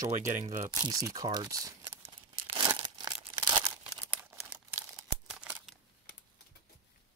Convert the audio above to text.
Enjoy getting the PC cards.